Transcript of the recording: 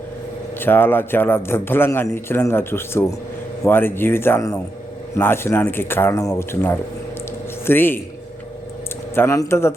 చాలా చాలా దుర్బలంగా, నీచలంగా చూస్తూ వారి జీవితాలను నాశనానికి కారణమవుతున్నారు. స్త్రీ తనంతట.